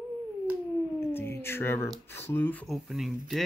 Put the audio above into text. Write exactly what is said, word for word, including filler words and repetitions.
The Trevor Plouffe opening day.